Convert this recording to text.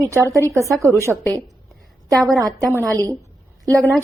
विचार तरी कसा करू शकते? त्यावर आत्या म्हणाली, लग्नाची.